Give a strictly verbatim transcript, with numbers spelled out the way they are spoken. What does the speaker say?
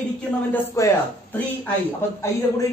ഇരിക്കുന്നവന്റെ square three I. അപ്പൊ ഐയുടെ കൂടെ.